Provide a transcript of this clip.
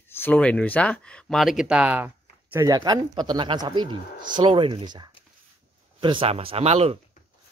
seluruh Indonesia. Mari kita jayakan peternakan sapi di seluruh Indonesia bersama-sama, lur.